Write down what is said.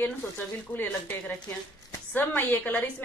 ये ना सोचो बिल्कुल ही अलग टेक रखे हैं सब में ये कलर इसमें।